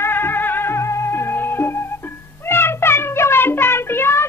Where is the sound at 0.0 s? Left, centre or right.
Left.